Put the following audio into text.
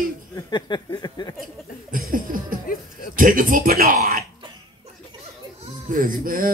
Take it for Bernard. This bitch, man.